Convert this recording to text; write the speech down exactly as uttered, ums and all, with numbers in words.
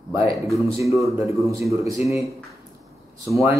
Baik di Gunung Sindur, dari Gunung Sindur ke sini, semuanya.